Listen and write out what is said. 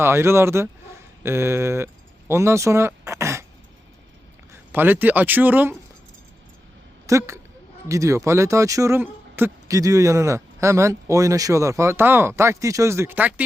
Ayrılardı. Ondan sonra paleti açıyorum. Tık gidiyor. Paleti açıyorum. Tık gidiyor yanına. Hemen oynaşıyorlar falan. Tamam, taktiği çözdük. Taktiği.